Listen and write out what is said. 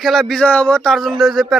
খেলা বিজয় হবো তার জন্য যে।